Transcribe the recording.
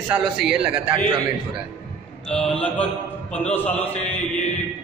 सालों से ये लगातार टूर्नामेंट हो रहा है? लगभग 15 सालों से ये।